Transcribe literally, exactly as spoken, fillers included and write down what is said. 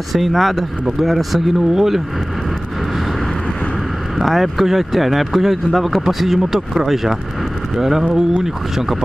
Sem nada, o bagulho era sangue no olho. Na época eu já, é, na época eu já andava com capacete de motocross já. Eu era o único que tinha um capacete.